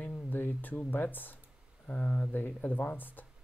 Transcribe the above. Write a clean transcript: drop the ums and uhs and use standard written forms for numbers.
The two bats, they advanced.